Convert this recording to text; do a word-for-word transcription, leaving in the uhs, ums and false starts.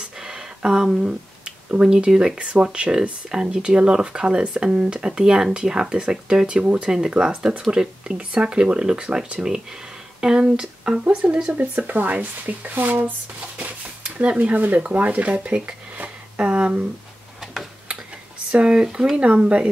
Um, when you do like swatches and you do a lot of colors and at the end you have this like dirty water in the glass. That's what it exactly what it looks like to me. And I was a little bit surprised because, let me have a look, why did I pick um, so Green Umber